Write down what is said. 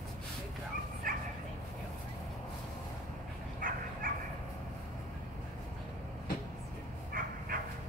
Good girl. Thank you.